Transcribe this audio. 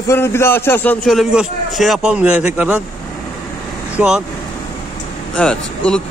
Kaloriferini bir daha açarsan şöyle bir şey yapalım yani tekrardan. Şu an evet ılık.